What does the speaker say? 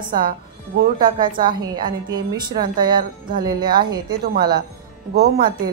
असा गूळ टाकायचा आहे आणि ते मिश्रण तयार झालेले आहे ते तुम्हाला गोमातेला.